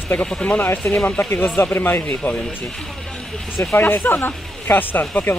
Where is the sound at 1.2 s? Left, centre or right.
Left.